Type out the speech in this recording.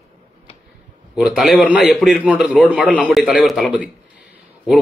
ஒரு தலைவர்னா எப்படி இருக்கணும்ன்றது role model நம்முடைய தலைவர் தளபதி. ஒரு